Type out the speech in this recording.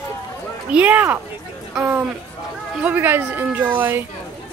Yeah. Hope you guys enjoy.